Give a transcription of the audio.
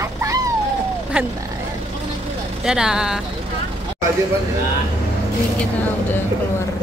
Pantai. Dadah. Ini kita udah keluar.